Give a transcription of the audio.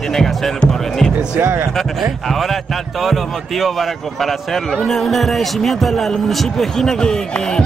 Tiene que hacer el Porvenir. Que se haga. Ahora están todos los motivos para hacerlo. Un agradecimiento al municipio de Esquina que